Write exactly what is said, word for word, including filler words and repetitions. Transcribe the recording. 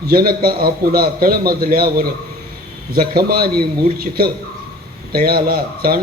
जनक आपुला तळमजल्यावर जखमानी मूर्छित तयाला जाण.